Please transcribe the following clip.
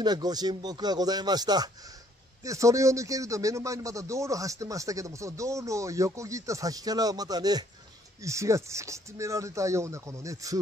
なご神木がございました。で、それを抜けると目の前にまた道路走ってましたけども、その道路を横切った先からはまたね、石が敷き詰められたようなこのね、通